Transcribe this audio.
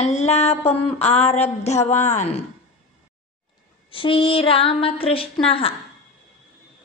संलापम् आरब्धवान्। श्रीरामकृष्णः।